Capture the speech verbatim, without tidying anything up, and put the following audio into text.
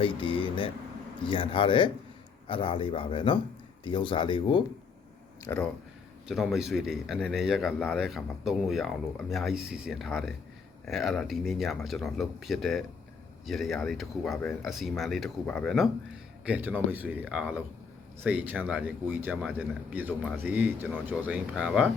မိတ်တွေနဲ့ရံထားတယ်အဲ့ဒါလေးပါပဲနော်ဒီဥစ္စာလေးကိုအဲ့တော့ကျွန်တော်မိတ်ဆွေတွေအနေနဲ့ရက်ကလာတဲ့အခါမှာသုံးလို့ရအောင်လို့အများကြီးစီစဉ်ထားတယ်အဲအဲ့ဒါဒီနေ့ညမှာကျွန်တော်လုပ်ဖြစ်တဲ့ယတြာလေးတစ်ခုပါပဲအစီအမံလေးတစ်ခုပါပဲနော်ကဲကျွန်တော်မိတ်ဆွေတွေအားလုံးစိတ်ချမ်းသာခြင်းကိုယ်ကြီးကျန်းမာခြင်းနဲ့ပြည့်စုံပါစေကျွန်တော်ကျော်စိန်ဖန်ပါ။